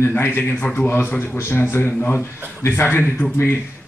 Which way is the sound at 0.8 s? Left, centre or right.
Left.